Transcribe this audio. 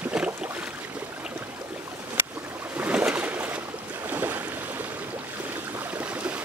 (no speech)